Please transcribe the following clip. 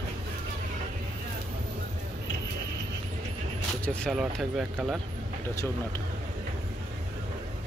হচ্ছে সালোয়ার থাকবে এক কালার, এটা হচ্ছে ওড়নাটা।